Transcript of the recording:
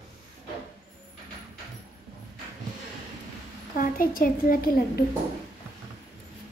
తాతయ్య చేతులకి లడ్డు.